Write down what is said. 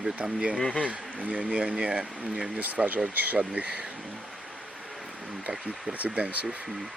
Tam nie stwarzać żadnych takich precedensów.